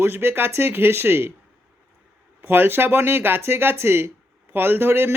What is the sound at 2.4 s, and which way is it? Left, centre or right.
Speech, right.